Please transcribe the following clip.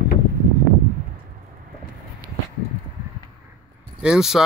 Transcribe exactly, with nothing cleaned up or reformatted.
Inside.